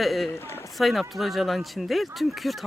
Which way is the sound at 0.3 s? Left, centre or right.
Left.